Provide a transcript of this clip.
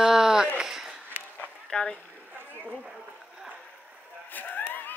Look. Got it.